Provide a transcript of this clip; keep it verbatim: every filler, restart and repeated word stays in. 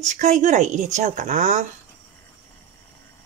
チ回ぐらい入れちゃうかな。